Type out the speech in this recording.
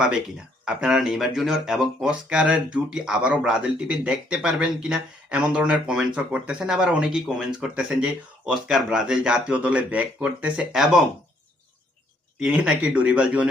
পাবে কিনা, আপনারা নেইমার জুনিয়র এবং অস্কারের জুটি আবারও ব্রাজিল টিমে দেখতে পারবেন কিনা, এমন ধরনের কমেন্টসও করতেছেন। আবার অনেকেই কমেন্টস করতেছেন যে অস্কার ব্রাজিল জাতীয় দলে ব্যাক করতেছে এবং তিনি নাকি ডরিভাল।